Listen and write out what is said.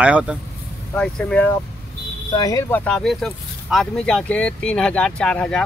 आया होता। तो ऐसे में अब सही बताबे तो आदमी जाके 3000 4000।